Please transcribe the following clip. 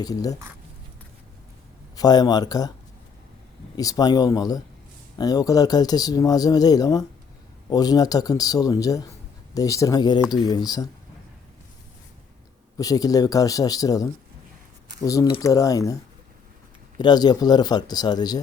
Şekilde. Fae marka. İspanyol malı. Yani o kadar kalitesiz bir malzeme değil ama orijinal takıntısı olunca değiştirme gereği duyuyor insan. Bu şekilde bir karşılaştıralım. Uzunlukları aynı. Biraz yapıları farklı sadece.